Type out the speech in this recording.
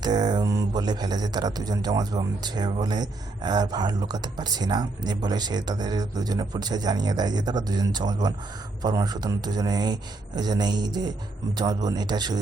বলে ফেলে যে তারা দুজন যমজ বোন। সে বলে আর ভার লুকাতে পারছি না, এ বলে সে তাদের দুজনের পরিচয় জানিয়ে দেয় যে তারা দুজন যমজ বোন। পরমাণু সুতন দুজনেই যে যমজ বোন, এটা।